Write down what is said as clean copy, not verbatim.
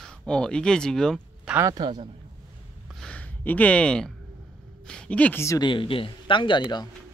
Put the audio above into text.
이게 지금 다 나타나잖아요. 이게 기술이에요. 이게 딴 게 아니라.